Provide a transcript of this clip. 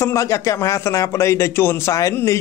សម្ដេចអគ្គមហាសេនាបតីតេជោហ៊ុនសែននា